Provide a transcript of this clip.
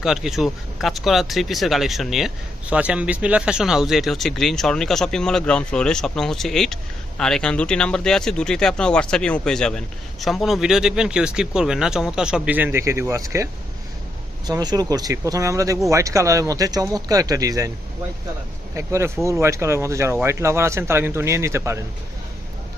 কিছু কাজ করা থ্রি পিসের কালেকশন নিয়ে। সো আজকে আমি বিসমিল্লাহ ফ্যাশন হাউসে, এটি হচ্ছে গ্রিন স্মরণিকা শপিং মলের গ্রাউন্ড ফ্লোরে, শপ নং হচ্ছে 8। আর এখানে দুটি নাম্বার দেওয়া আছে, দুটিতে আপনারা হোয়াটসঅ্যাপে পেয়ে যাবেন। সম্পূর্ণ ভিডিও দেখবেন, কেউ স্কিপ করবেন না। চমৎকার সব ডিজাইন দেখিয়ে দিব আজকে। তো আমরা শুরু করছি। প্রথমে আমরা দেখব হোয়াইট কালারের মধ্যে চমৎকার একটা design, white colour, একবারে ফুল হোয়াইট কালারের মধ্যে। যারা হোয়াইট লাভার আছেন তারা কিন্তু নিয়ে নিতে পারেন।